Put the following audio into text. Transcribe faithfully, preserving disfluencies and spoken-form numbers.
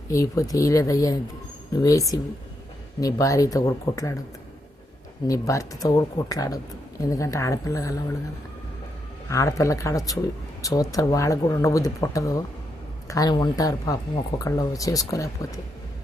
వేయపోతే వేయలేదయ్యా అనేది నువ్వు వేసి నీ భార్యతో కూడా కొట్లాడొద్దు, నీ భర్తతో కూడా కొట్లాడొద్దు. ఎందుకంటే ఆడపిల్ల గలవాళ్ళు కదా, ఆడపిల్ల కాడ చూ చూస్తారు, వాళ్ళకు కూడా ఉండబుద్ధి పుట్టదు, కానీ ఉంటారు పాపం ఒక్కొక్కళ్ళు చేసుకోలేకపోతే.